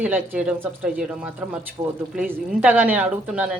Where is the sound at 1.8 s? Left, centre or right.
Centre.